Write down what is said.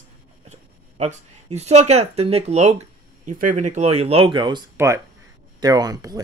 You still got the your favorite Nickelodeon logos, but they're on.